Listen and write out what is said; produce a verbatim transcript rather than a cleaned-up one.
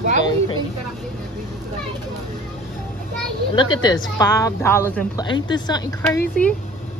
Why would you think that I'm getting it? Look at this, five dollars and ain't this something crazy?